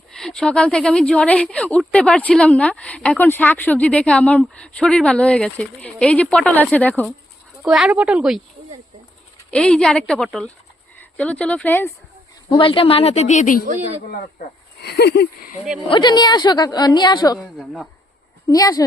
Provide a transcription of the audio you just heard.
সকাল থেকে আমি জ্বরে উঠতে পারছিলাম না, এখন শাক সবজি দেখে আমার শরীর ভালো হয়ে গেছে। এই যে পটল আছে দেখো, কই আরো পটল কই, এই যে আরেকটা পটল। চলো চলো ফ্রেন্ডস, মোবাইলটা মার হাতে দিয়ে দিই। ওইটা নিয়ে আসো, নিয়ে আসো, নিয়ে আসো।